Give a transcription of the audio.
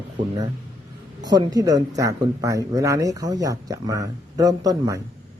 คุณนะ คนที่เดินจากคุณไป เวลานี้เขาอยากจะมาเริ่มต้นใหม่